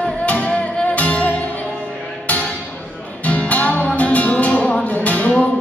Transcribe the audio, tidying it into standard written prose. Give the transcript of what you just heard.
I wanna know, wanna know.